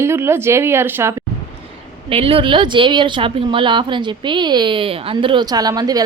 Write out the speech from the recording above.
నెల్లూరులో JVR shopping mall offer అని చెప్పి అందరూ చాలామంది.